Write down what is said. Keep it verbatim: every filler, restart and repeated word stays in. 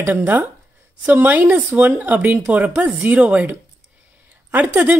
தான். So minus one அப்படின்னு போகிறப்ப ஜீரோ ஆகிடும். அடுத்தது.